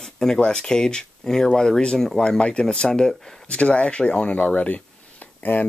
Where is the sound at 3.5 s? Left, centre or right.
Left.